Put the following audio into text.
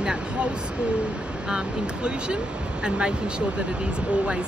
That whole school inclusion and making sure that it is always